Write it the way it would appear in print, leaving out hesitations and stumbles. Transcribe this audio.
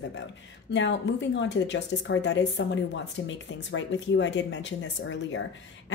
About. Now, moving on to the Justice card, that is someone who wants to make things right with you. I did mention this earlier.